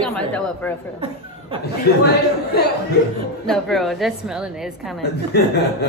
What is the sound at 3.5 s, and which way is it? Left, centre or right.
A woman's voice, centre.